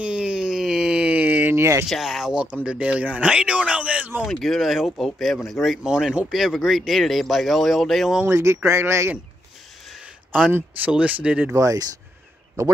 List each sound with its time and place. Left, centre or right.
0.0 s a sound: right
1.5 s speech: right
2.0 s speech: centre
2.4 s speech: right
4.2 s speech: centre
8.3 s speech: right
10.9 s speech: right